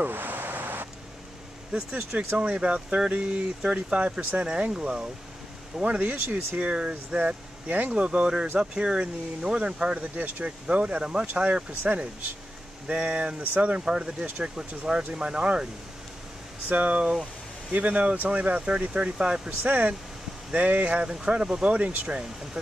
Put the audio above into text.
This district's only about 30-35% Anglo, but one of the issues here is that the Anglo voters up here in the northern part of the district vote at a much higher percentage than the southern part of the district, which is largely minority. So even though it's only about 30-35%, they have incredible voting strength. And for